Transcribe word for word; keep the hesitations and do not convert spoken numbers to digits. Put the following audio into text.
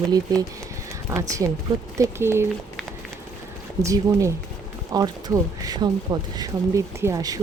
ফ্যামিলিতে আছেন, প্রত্যেকের জীবনে অর্থ, সম্পদ, সমৃদ্ধি আসুক।